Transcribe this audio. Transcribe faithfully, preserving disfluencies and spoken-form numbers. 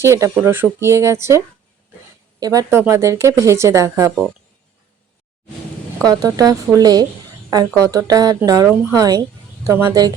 এটা পুরো শুকিয়ে গেছে। এবার তোমাদেরকে ভেজে দেখাবো কতটা ফুলে আর কতটা নরম হয় তোমাদের।